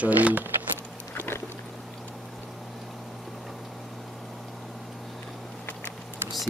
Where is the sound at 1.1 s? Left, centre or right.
Left.